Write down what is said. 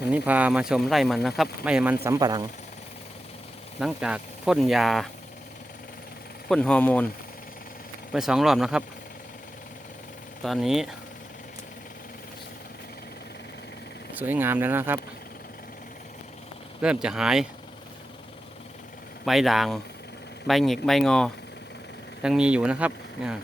วันนี้พามาชมไร่มันนะครับไร่มันสำปะหลัง หลังจากพ่นยา พ่นฮอร์โมน ไปสองรอบนะครับ ตอนนี้ สวยงามแล้วนะครับ เริ่มจะหาย ใบด่าง ใบหงิกใบงอ ยังมีอยู่นะครับ